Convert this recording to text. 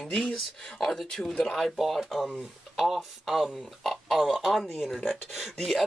These are the two that I bought on the internet. The